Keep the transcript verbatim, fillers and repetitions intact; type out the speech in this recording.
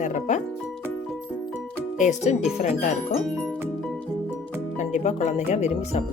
சேர்றப்ப டேஸ்ட்டும் டிஃப்ரெண்ட்டாக இருக்கும். கண்டிப்பாக குழந்தைங்க விரும்பி சாப்பிடுவாங்க.